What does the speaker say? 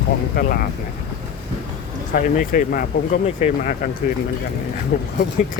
ของตลาดเนี่ย ใครไม่เคยมา ผมก็ไม่เคยมากลางคืนเหมือนกันเนี่ยผมก็ไม่เคย